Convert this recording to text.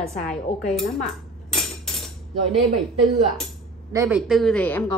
Xài ok lắm ạ. Rồi D74 ạ. D74 thì em có.